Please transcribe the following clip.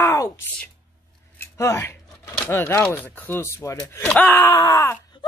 Ouch! Oh, that was a close one. Ah!